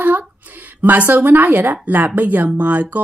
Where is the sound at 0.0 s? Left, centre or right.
Right.